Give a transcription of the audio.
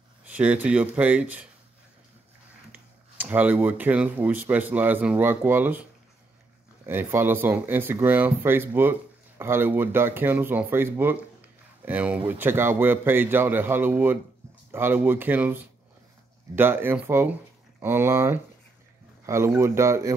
Share it to your page. Hollywood Kennels, where we specialize in Rottweilers. And follow us on Instagram, Facebook, Hollywood.Kennels on Facebook. And we'll check our webpage out at hollywoodkennels.info online. Hollywood.info.